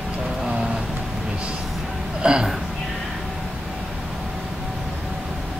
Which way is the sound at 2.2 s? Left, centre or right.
Right.